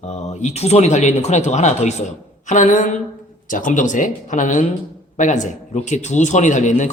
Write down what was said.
이 두 선이 달려있는 커넥터가 하나 더 있어요. 하나는 자, 검정색, 하나는 빨간색. 이렇게 두 선이 달려있는.